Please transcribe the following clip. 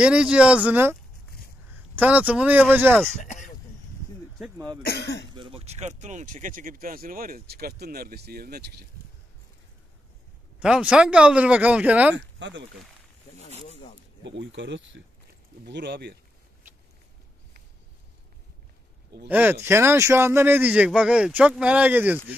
Yeni cihazını tanıtımını yapacağız. Şimdi çekme abi benim çocukları. Bak çıkarttın onu çeke çeke bir tanesini var ya, çıkarttın neredeyse yerinden çıkacak. Tamam, sen kaldır bakalım Kenan. Hadi bakalım. Kenan zor kaldır. Bak o yukarıda tutuyor. Bulur abi yer. O bulur abi. Evet, Kenan şu anda ne diyecek? Bak çok merak ediyoruz.